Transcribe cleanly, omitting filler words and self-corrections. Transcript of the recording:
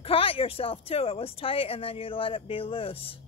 Caught yourself too. It was tight and then you let it be loose.